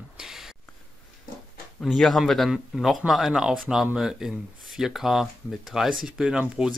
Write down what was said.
Und hier haben wir dann nochmal eine Aufnahme in 4K mit 30 Bildern pro